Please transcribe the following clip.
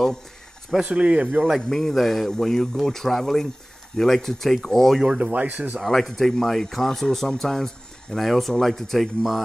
Especially if you're like me, that when you go traveling, you like to take all your devices. I like to take my console sometimes, and I also like to take